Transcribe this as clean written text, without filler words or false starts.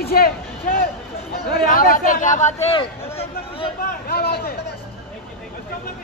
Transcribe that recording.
पीछे। क्या बात है, क्या बात है, क्या बात है।